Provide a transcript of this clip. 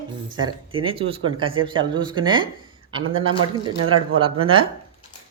సరే తిని చూసుకోండి, కాసేపు సెలవు చూసుకునే అన్నం తిన్నా మటుకు నిద్రపడిపోవాలి, అర్థమైందా?